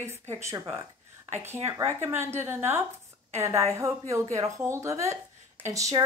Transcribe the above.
Picturebook. I can't recommend it enough, and I hope you'll get a hold of it and share